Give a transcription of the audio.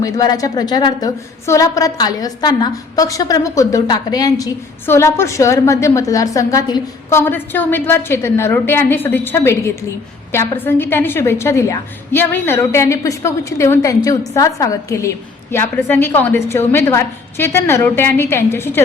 उमेदवाराच्या प्रचारार्थ सोलापुरात आले असताना पक्षप्रमुख उद्धव ठाकरे यांची सोलापूर शहर मध्य मतदारसंघातील काँग्रेसचे उमेदवार चेतन नरोटे यांनी सदिच्छा भेट घेतली. त्याप्रसंगी त्यांनी शुभेच्छा दिल्या. यावेळी नरोटे यांनी पुष्पगुच्छ देऊन त्यांचे उत्साहात स्वागत केले. याप्रसंगी काँग्रेसचे उमेदवार चेतन नरोटे यांनी त्यांच्याशी.